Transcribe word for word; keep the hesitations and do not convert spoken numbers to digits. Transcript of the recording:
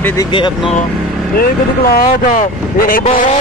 दिख गए अपनों को। एक निकला था एक।